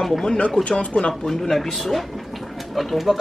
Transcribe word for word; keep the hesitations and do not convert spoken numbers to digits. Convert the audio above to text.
Bomoni, nayoki kotia yango sikoyo na pondu na biso. Tobwaka.